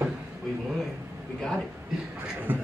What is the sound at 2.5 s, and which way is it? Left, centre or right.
Speech, right.